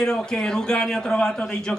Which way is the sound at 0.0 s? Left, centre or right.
Centre.